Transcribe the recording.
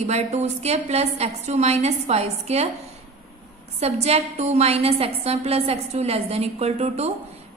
By 2 square plus x2 minus 5 square, subject 2 minus x1 plus x2 less than equal to 2.